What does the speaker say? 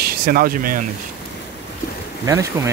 Sinal de menos. Menos com menos.